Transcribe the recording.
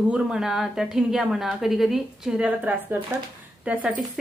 धूर म्हणा, त्या ठिणग्या म्हणा, कधी कधी चेहऱ्याला त्रास करतात, त्यासाठी.